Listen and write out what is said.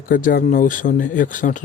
1961.